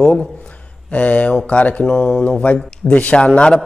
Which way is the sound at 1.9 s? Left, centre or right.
Left.